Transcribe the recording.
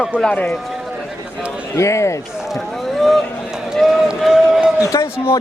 Okulary. Jest. I to jest młodzież.